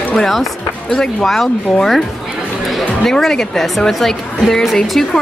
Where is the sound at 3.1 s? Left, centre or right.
Centre.